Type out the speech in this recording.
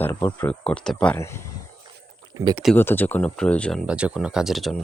তারপর প্রয়োগ করতে পারেন। ব্যক্তিগত যে কোনো প্রয়োজন বা যে কোনো কাজের জন্য।